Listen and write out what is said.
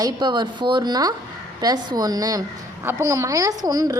ஐ power ஃபோர்னா plus ஒன்று. அப்போ இங்கே மைனஸ் ஒன்று.